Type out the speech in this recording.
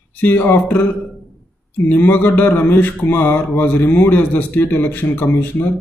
See, after Nimmagadda Ramesh Kumar was removed as the state election commissioner.